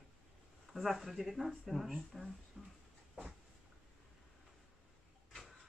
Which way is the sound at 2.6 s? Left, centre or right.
Centre.